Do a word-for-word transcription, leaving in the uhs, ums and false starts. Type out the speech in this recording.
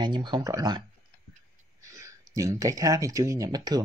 Nhưng không rõ loại. Những cái khác thì chưa ghi nhận bất thường.